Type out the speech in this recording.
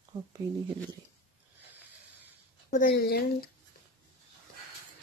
Kopi ini.